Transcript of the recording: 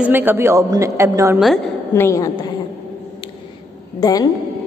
में कभी एबनॉर्मल नहीं आता है। Then.